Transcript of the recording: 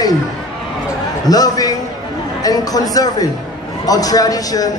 Loving and conserving our tradition.